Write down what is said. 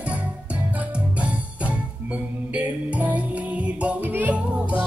Mừng đêm nay bóng.